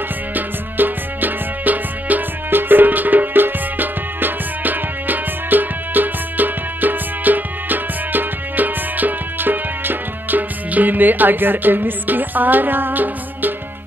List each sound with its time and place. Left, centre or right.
0.3 s music: right